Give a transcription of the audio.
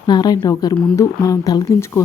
నారాయణరావు గారి ముందు మనం తలదించుకో.